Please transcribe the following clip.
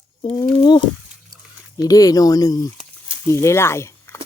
โอ้ นี่เด้หน่อหนึ่ง นี่หลายๆ